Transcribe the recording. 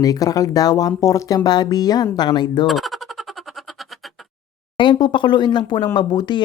Ne, karakal da, 1/4 yang babi yan, takana ido. Ayan po, pakuluin lang po ng mabuti.